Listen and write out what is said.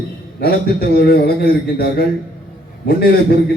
நலத்திட்ட உதவிகளை வழங்க இருக்கின்றார்கள். முன்னிலை பொறுக்கின்ற.